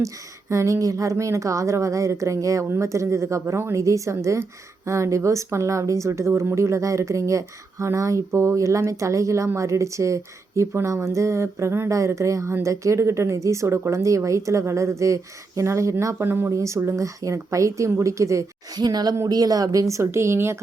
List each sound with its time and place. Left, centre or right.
0.0 s speech: right
16.2 s speech: right
16.5 s speech: right
18.8 s speech: right
19.3 s speech: right